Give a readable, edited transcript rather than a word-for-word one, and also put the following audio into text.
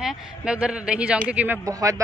मैं उधर नहीं जाऊँगी क्योंकि मैं बहुत।